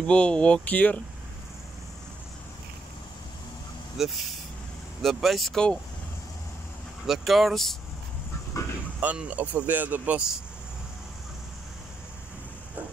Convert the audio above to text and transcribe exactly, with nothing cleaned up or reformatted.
People walk here. The the bicycle, the cars, and over there the bus.